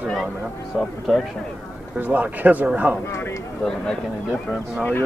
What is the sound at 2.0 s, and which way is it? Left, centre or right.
Speech, right.